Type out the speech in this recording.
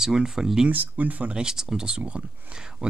Von links und von rechts untersuchen.